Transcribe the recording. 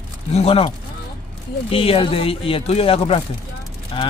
Ninguno. ¿Y el tuyo ya compraste? Ah.